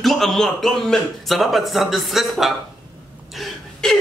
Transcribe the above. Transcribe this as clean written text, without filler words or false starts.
Toi à moi, toi-même, ça va pas, ça ne te stresse pas.